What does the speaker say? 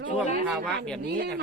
ช่วงภาวะแบบนี้นะครับ